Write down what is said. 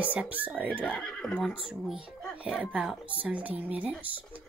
This episode, once we hit about 17 minutes.